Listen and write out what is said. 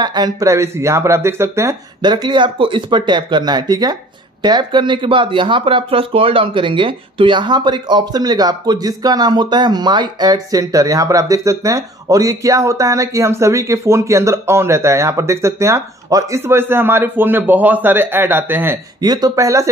And privacy, यहाँ पर आप देख सकते हैं। डायरेक्टली आपको इस पर टैप करना है, ठीक है। टैप करने के बाद यहाँ पर आप थोड़ा स्क्रॉल डाउन करेंगे तो यहाँ पर एक ऑप्शन मिलेगा आपको जिसका नाम होता है माई एड सेंटर, यहाँ पर आप देख सकते हैं। और ये क्या होता है ना कि हम सभी के फोन के अंदर ऑन रहता है, यहाँ पर देख सकते हैं आप। और इस वजह से हमारे फोन में बहुत सारे ऐड आते हैं। ये तो पहला।